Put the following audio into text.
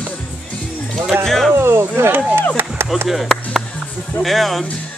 Again. Oh, good. Okay. And.